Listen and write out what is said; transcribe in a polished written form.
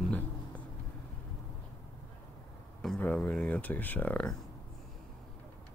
I'm probably gonna go take a shower.